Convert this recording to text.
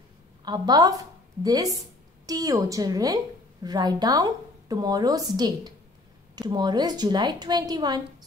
Above this TO, children, write down tomorrow's date. Tomorrow is July 21.